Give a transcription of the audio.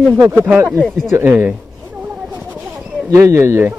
검사 그거 다 있죠? 예, 예. 예, 예, 예.